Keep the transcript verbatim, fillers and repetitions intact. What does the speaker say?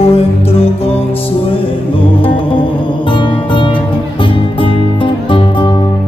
Encuentro consuelo.